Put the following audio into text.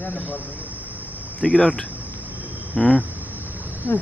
Take it out.